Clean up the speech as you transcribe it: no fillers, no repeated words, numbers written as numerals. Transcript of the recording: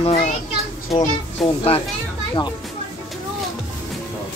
Zo'n dak. Ja.